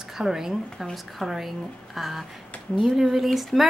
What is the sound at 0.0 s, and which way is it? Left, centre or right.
Speech, centre.